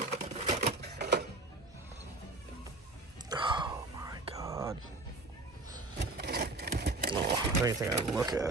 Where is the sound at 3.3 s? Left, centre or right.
Centre.